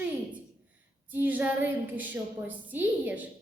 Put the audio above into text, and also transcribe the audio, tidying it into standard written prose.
Ті жаринки, що посієш,